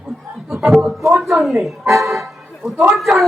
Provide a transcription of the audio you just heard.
তোর জন্যে, তোর জন্য।